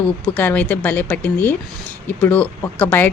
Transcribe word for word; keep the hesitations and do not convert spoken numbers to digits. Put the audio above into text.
ఉప్పు కారం అయితే భలే పట్టింది. ఇప్పుడు ఒక్క బయట.